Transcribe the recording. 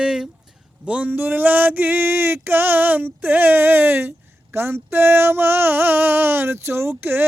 বন্ধুর লাগি কানতে কানতে আমার চৌকে।